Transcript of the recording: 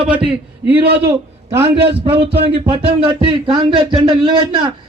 కాబట్టి ఈరోజు కాంగ్రెస్ ప్రభుత్వానికి పట్టం కట్టి కాంగ్రెస్ జెండా నిలబెట్టిన.